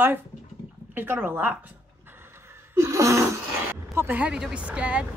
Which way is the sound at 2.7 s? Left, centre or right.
Right.